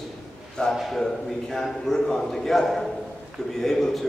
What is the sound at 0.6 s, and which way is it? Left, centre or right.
A man's voice, centre.